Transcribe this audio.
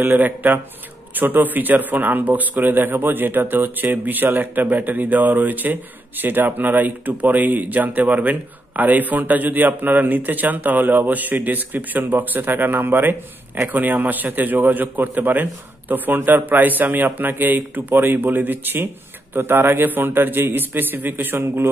একটা ছোট feature phone unbox করে দেখাবো, যেটাতে হচ্ছে বিশাল একটা ব্যাটারি দেওয়া রয়েছে, সেটা আপনারা একটু পরেই জানতে পারবেন। আর এই ফোনটা যদি আপনারা নিতে চান তাহলে অবশ্যই ডেসক্রিপশন বক্সে থাকা নাম্বারে এখনই আমার সাথে যোগাযোগ করতে পারেন। তো ফোনটার প্রাইস আমি আপনাকে একটু পরেই বলে দিচ্ছি। তো তার আগে ফোনটার যে স্পেসিফিকেশনগুলো